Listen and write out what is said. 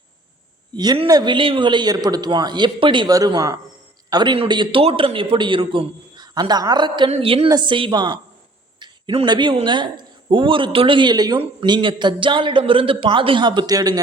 என்ன விளைவுகளை ஏற்படுத்துவான், எப்படி வருவான், அவரினுடைய தோற்றம் எப்படி இருக்கும், அந்த அரக்கன் என்ன செய்வான். இன்னும் நபி அவங்க ஒவ்வொரு தொழுகையிலையும் நீங்கள் தஜ்ஜாலிடமிருந்து பாதுகாப்பு தேடுங்க.